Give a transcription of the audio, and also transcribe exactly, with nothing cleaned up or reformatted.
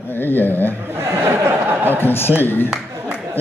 Yeah, I can see.